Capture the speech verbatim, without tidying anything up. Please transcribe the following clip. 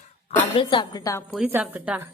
அவல் சாப்பிட்டுட்டான், பொரி சாப்பிட்டுட்டான்.